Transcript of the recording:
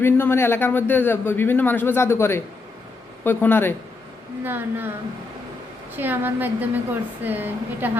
বিভিন্ন মানে এলাকার মধ্যে বিভিন্ন মানুষের জাদু করে ওই খোনারে? না না, সে আমার মাধ্যমে করছে এটা।